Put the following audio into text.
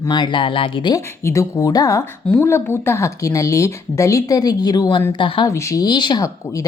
ಮಾಡಲಾಗಿದೆ. ಇದು ಕೂಡ ಮೂಲಭೂತ ಹಕ್ಕಿನಲ್ಲಿ ದಲಿತರಿಗಿರುವಂತಹ ವಿಶೇಷ ಹಕ್ಕು.